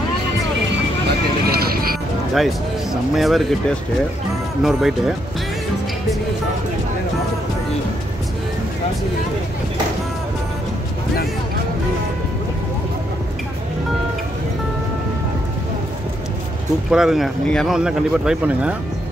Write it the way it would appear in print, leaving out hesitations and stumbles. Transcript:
Guys செம்மையாகவே இருக்குது taste. இன்னொரு byte. சூப்பராக இருக்குங்க. நீங்கள் யாரெல்லாம் வந்தால் கண்டிப்பாக ட்ரை பண்ணுங்கள்.